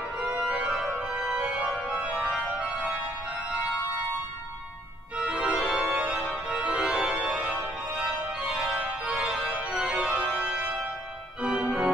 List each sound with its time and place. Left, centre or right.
0.2 s organ: centre
5.2 s organ: centre